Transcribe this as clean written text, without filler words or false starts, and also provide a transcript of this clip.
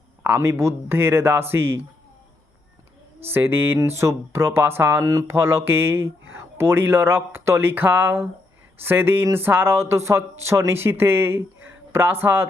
আমি বুদ্ধের দাসী। সেদিন শুভ্র পাষাণ ফলকে পড়িল রক্ত লিখা, সেদিন শারদ স্বচ্ছ নিশীথে প্রাসাদ।